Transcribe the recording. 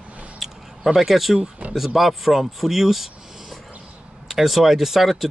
Right back at you. This is Bob from Foodie Use. And so I decided to